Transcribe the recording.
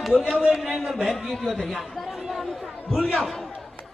भूल गया वो एक नरेंद्र भैया गीत यो थे यार, भूल गया।